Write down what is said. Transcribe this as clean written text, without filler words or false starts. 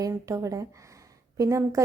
കേട്ടോ ഇവിടെ. പിന്നെ നമുക്ക്.